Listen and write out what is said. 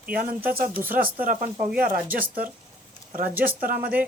यानंतरचा दुसरा स्तर आपण पाहूया, राज्यस्तर. राज्यस्तरामध्ये.